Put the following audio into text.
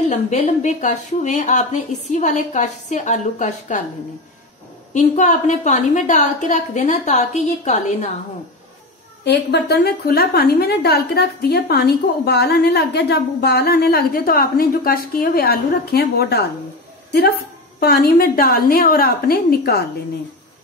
लंबे लंबे कश हुए, आपने इसी वाले कश से आलू कश कर लेने। इनको आपने पानी में डाल के रख देना ताकि ये काले ना हो। एक बर्तन में खुला पानी मैंने डाल के रख दिया। पानी को उबाल आने लग गया। जब उबाल आने लग जाए तो आपने जो कश किए हुए आलू रखे हैं वो डालने, सिर्फ पानी में डालने और आपने निकाल लेने।